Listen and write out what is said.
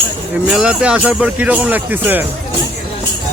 এই মেলাতে আসার পর কিরকম লাগতেছে?